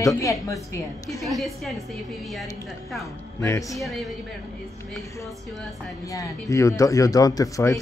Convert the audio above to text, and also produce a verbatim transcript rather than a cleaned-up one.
Friendly atmosphere. Keeping distance if we are in the town. But Yes. here everybody is very close to us and Yeah. You, speaking with us do, you don't afraid.